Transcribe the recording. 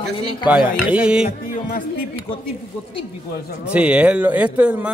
Vaya, y el platillo más típico, típico, típico del Salvador. Sí, este es el más.